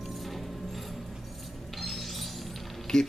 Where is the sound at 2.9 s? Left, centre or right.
Left.